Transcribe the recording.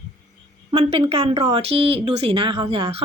มันเป็นการรอที่ดูสีหน้าเขาสิคะ